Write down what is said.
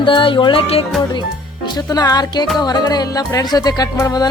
ಏಳನೇ ಕೇಕ್ ನೋಡ್ರಿ. ಇಷ್ಟೊತ್ತನ 6 ಕೇಕ್ ಹೊರಗಡೆ ಎಲ್ಲ ಫ್ರೆಂಡ್ಸ್ ಜೊತೆ ಕಟ್ ಮಾಡಿ ಬಂದಾನ.